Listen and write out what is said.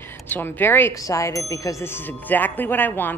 So I'm very excited because this is exactly what I want.